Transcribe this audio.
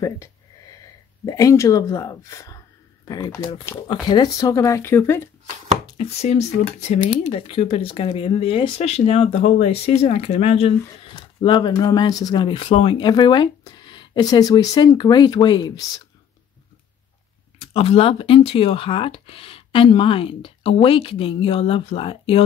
The angel of love. Very beautiful. Okay, let's talk about Cupid. It seems to me that Cupid is going to be in the air, especially now with the holiday season. I can imagine love and romance is going to be flowing everywhere. It says, we send great waves of love into your heart and mind, awakening your love life, your